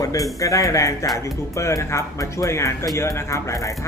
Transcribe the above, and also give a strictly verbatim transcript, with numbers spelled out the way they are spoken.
วนหนึ่งก็ได้แรงจากยูทูบเบอร์นะครับมาช่วยงานก็เยอะนะครับหลาย ๆ ท่าน